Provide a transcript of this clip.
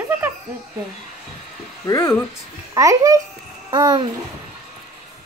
It's like a fruit thing. Fruit? I taste.